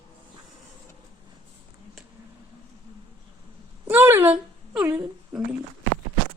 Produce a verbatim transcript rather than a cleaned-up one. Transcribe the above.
Ne oluyor lan? Ne oluyor lan? Ne oluyor lan?